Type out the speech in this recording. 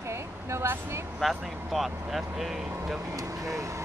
Okay. No last name? Last name Fawk. F-A-W-K.